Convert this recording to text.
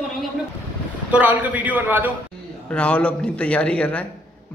तो राहुल का वीडियो बनवा दो। राहुल अपनी तैयारी कर रहा है।